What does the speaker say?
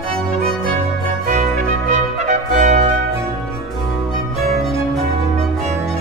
(no speech)